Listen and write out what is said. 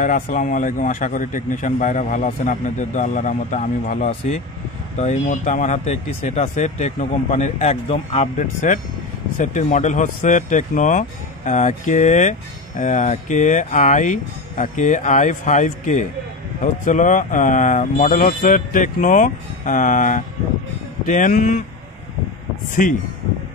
আসসালামু আলাইকুম। আশা করি টেকনিশিয়ান ভাইরা ভালো আছেন। আপনাদের তো আল্লাহর রহমতে আমি ভালো আছি। তো এই মুহূর্তে আমার হাতে একটি সেট আছে, টেকনো কোম্পানির একদম আপডেট সেট। সেটটির মডেল হচ্ছে টেকনো KI5K হচ্ছিল, মডেল হচ্ছে টেকনো 10C।